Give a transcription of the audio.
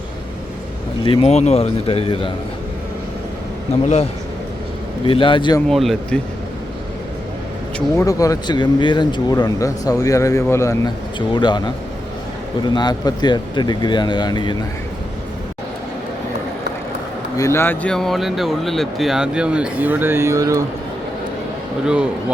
Limo എന്ന് പറഞ്ഞിട്ട് എഴുതിയതാണ്. നമ്മൾ വില്ലാജിയോ മോളിലെത്തി. ചൂട് കുറച്ച് ഗംഭീരം ചൂടുണ്ട്. സൗദി അറേബ്യ പോലെ തന്നെ ചൂടാണ്. ഒരു 48 ഡിഗ്രിയാണ് കാണിക്കുന്നത്. വില്ലാജിയോ മോളിന്റെ ഉള്ളിലെത്തി. ആദ്യം ഇവിടെ ഈ ഒരു